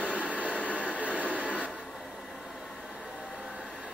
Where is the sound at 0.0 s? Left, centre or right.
Right.